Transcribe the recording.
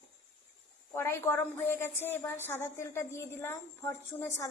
কড়াই গরম হয়ে গেছে, এবার সাদা তেলটা দিয়ে দিলাম। ফরচুনের সাদা।